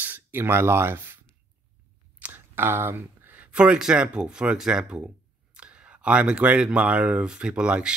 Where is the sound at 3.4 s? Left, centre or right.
Right.